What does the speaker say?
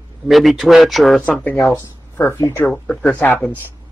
Maybe Twitch or something else for future if this happens.